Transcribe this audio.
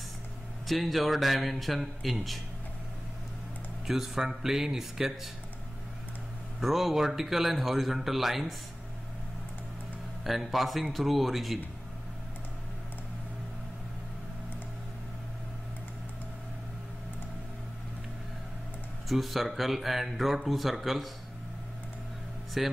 Change our dimension inch. Choose front plane, sketch. Draw vertical and horizontal lines and passing through origin. Choose circle and draw two circles. Same.